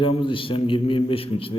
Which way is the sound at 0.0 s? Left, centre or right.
Left.